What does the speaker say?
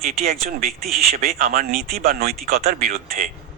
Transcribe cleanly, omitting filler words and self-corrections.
এটি একজন ব্যক্তি হিসেবে আমার নীতি বা নৈতিকতার বিরুদ্ধে।